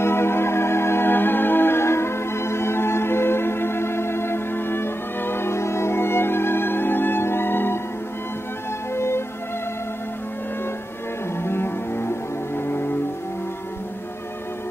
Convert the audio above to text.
(no speech)